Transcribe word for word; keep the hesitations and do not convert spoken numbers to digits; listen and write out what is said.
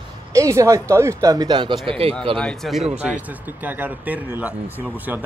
Ei se haittaa yhtään mitään, koska keikka oli Ei, mä, mä itse asiassa, mä pirun siisti. Itse asiassa tykkään käydä Terdillä mm. silloin, kun siellä on.